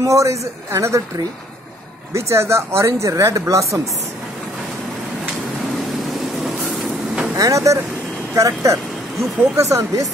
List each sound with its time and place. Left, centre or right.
0.0 s speech: right
2.1 s speech: right
7.3 s speech: right